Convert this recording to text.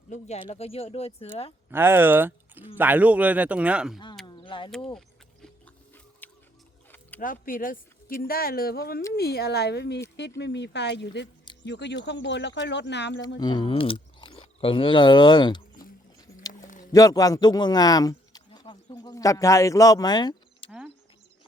ลูกใหญ่แล้วก็เยอะด้วยเสือ เออหลายลูกเลยในตรงเนี้ย หลายลูก เราปิดแล้วกินได้เลย เพราะมันไม่มีอะไรไม่มีพิษไม่มีไฟอยู่ได้อยู่ก็อยู่ข้างบนแล้วค่อยรดน้ำแล้วเมื่อเช้า ตรงนี้เลย กินได้เลย ยอดกวางตุ้งก็งาม แล้วกวางตุ้งก็งาม จับชายอีกรอบไหม ฮะ